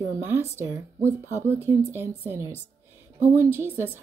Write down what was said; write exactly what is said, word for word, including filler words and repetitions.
Your master with publicans and sinners? But when Jesus